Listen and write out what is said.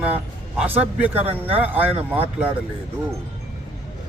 అసభ్యకరంగా ఆయన మాట్లాడలేదు.